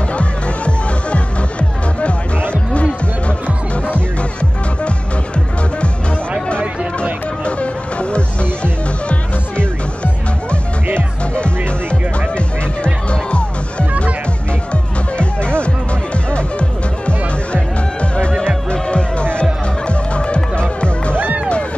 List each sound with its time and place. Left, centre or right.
0.1 s music: left
7.4 s music: left
11.3 s music: left
18.7 s music: left